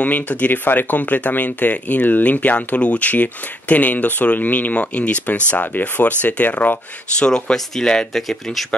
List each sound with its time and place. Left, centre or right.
0.0 s speech: left
7.2 s speech: left
7.5 s speech: centre